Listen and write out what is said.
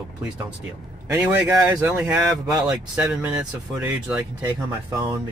Please don't steal. Anyway, guys, I only have about like 7 minutes of footage that I can take on my phone.